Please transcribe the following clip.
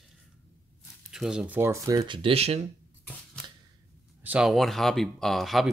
2004 Fleer Tradition. I saw one hobby.